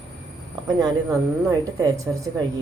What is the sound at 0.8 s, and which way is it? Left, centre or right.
Speech, centre.